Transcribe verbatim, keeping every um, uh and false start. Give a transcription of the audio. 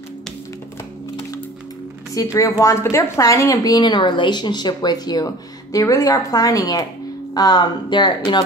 See, Three of Wands, but they're planning and being in a relationship with you. They really are planning it. Um, they're, you know,